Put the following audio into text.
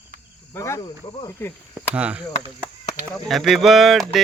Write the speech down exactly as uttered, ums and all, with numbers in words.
हां, happy birthday.